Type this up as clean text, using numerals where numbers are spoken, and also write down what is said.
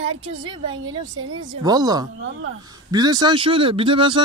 Herkes diyor, ben geliyorum seni izliyorum. Valla. Valla. Bir de sen şöyle, bir de ben sana